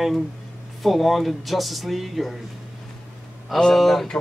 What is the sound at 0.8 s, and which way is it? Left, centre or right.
Speech, centre.